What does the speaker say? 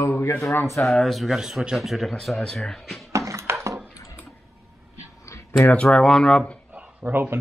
We got the wrong size. We got to switch up to a different size here. Think that's the right one, Rob? We're hoping.